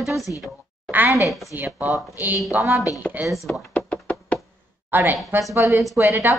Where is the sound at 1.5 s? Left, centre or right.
Right.